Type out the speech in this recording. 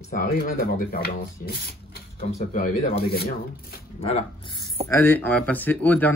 Ça arrive, hein, d'avoir des perdants aussi. Hein. Comme ça peut arriver d'avoir des gagnants. Hein. Voilà. Allez, on va passer au dernier.